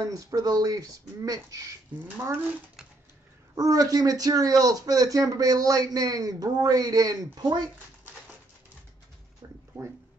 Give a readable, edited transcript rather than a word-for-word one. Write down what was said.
For the Leafs, Mitch Marner. Rookie materials for the Tampa Bay Lightning, Brayden Point. Brayden Point.